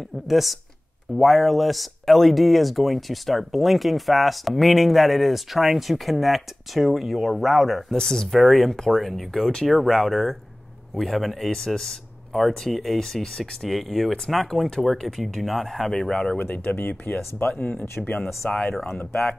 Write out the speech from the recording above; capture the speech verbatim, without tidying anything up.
This wireless L E D is going to start blinking fast, meaning that it is trying to connect to your router. This is very important. You go to your router. We have an ASUS R T A C sixty-eight U. It's not going to work if you do not have a router with a W P S button. It should be on the side or on the back.